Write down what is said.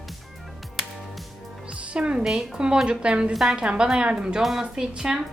Şimdi kum boncuklarımı dizerken bana yardımcı olması için